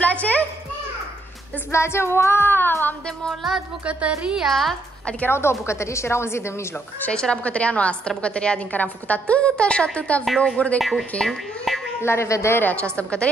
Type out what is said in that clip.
Place? Îți place? Wow! Am demolat bucătăria! Adică erau două bucătării și era un zid în mijloc. Și aici era bucătăria noastră, bucătăria din care am făcut atâtea și atâtea vloguri de cooking. La revedere această bucătărie.